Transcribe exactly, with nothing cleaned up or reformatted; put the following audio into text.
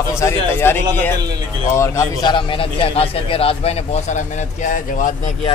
काफ़ी सारी तैयारी की है और काफ़ी सारा मेहनत किया है, खास करके राज भाई ने बहुत सारा मेहनत किया है, जवाद ने किया।